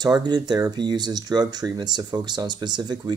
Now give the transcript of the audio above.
Targeted therapy uses drug treatments to focus on specific weaknesses.